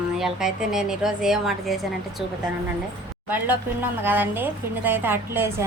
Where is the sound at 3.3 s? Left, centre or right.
Centre.